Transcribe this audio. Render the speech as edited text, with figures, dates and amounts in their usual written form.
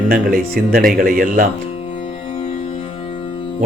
எண்ணங்களை, சிந்தனைகளை எல்லாம்.